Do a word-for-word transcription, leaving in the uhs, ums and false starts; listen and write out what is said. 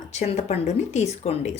చింతపండుని తీసుకోండి.